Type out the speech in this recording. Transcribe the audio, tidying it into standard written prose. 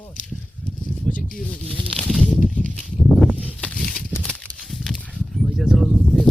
Бач, який розмір. Ну, йде зразу вниз.